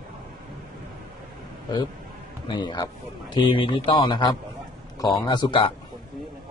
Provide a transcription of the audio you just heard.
ปึ๊บ นี่ครับทีวีดิจิตอลนะครับ ของอาสุกะ